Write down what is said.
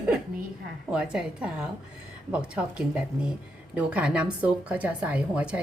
แบบนี้ค่ะ หัวไชเท้า บอกชอบกินแบบนี้ ดูค่ะน้ำซุปเขาจะใส่หัวไช